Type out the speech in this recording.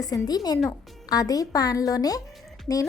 నేను అదే ప్యాన్లోనే నేను.